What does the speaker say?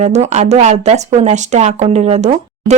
ಅದು ಅರ್ಧ ಸ್ಪೂನ್ ಅಷ್ಟೇ ಹಾಕೊಂಡಿರೋದು. ಇದೇ.